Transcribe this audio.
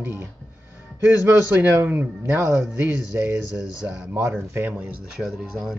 Who's mostly known now these days as Modern Family is the show that he's on.